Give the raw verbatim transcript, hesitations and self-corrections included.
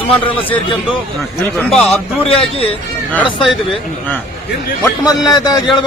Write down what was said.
ಯಜಮಾನರೆಲ್ಲ ಸೇರ್ಕೊಂಡು ತುಂಬಾ ಅದ್ದೂರಿಯಾಗಿ ನಡೆಸ್ತಾ ಇದ್ವಿ. ಮೊಟ್ಟ ಮೊದಲನೇದಾಗಿ ಹೇಳ್ಬೇಕು.